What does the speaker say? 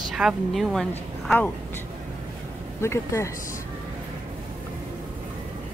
Have new ones out. Look at this.